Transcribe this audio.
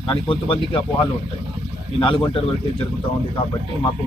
కానీ కొంతమందికి అపోహలు ఉంటాయి. ఈ 4 గంటల వరకే జరుగుతూ ఉంది కాబట్టి మాకు.